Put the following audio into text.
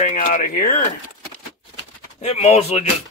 Out of here. It mostly just